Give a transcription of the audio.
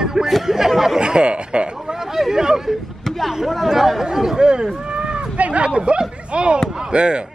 You got one out of Hey, not the Bucks. Oh. Damn.